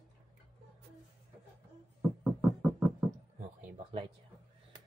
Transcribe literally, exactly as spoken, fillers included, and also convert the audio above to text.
Okay, backlight siya.